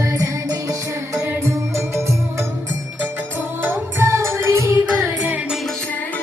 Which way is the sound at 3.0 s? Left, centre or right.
Right.